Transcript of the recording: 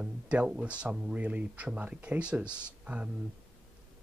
Dealt with some really traumatic cases.